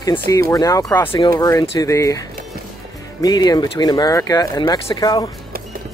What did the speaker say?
You can see we're now crossing over into the median between America and Mexico.